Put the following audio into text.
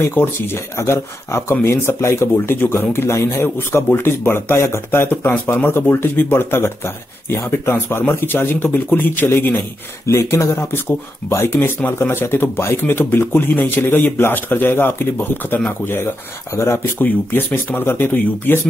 एक और चीज है, अगर आपका मेन सप्लाई का वोल्टेज जो घरों की लाइन है उसका वोल्टेज बढ़ता या घटता है तो ट्रांसफार्मर का वोल्टेज भी बढ़ता घटता है। यहाँ पे ट्रांसफार्मर की चार्जिंग तो बिल्कुल ही चलेगी नहीं, लेकिन अगर आप इसको बाइक में इस्तेमाल करना चाहते हैं तो बाइक में तो बिल्कुल ही नहीं चलेगा, ये ब्लास्ट कर जाएगा, आपके लिए बहुत खतरनाक हो जाएगा। अगर आप इसको यूपीएस में इस्तेमाल करते हैं तो यूपीएस में।